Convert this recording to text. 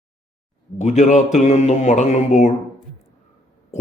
ഗുജറാത്തിൽ നിന്നും മടങ്ങുമ്പോൾ.